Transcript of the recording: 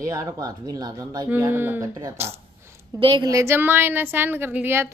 यार को हाथ भी ला जांदा, यार लकट रहा था। देख ले, जब माँ ने सहन कर लिया।